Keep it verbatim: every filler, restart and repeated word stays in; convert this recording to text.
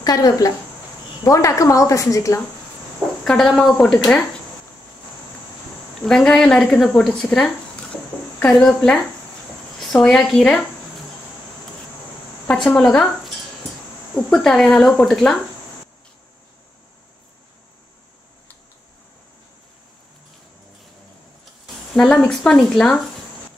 கருவேப்பிலை. போண்டாக்கு மாவு பிசைஞ்சிக்கலாம். கடலை மாவு போட்டுக்கிறேன். வெங்காயம் நறுக்குன்னு போட்டு வச்சுக்கிறேன். கருவேப்பிலை, சோயா கீரை, பச்சை மிளகா, உப்பு தேவையான அளவு போட்டுக்கலாம். நல்லா மிக்ஸ் பண்ணிக்கலாம்.